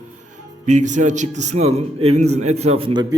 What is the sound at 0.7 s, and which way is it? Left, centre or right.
A man's voice, right.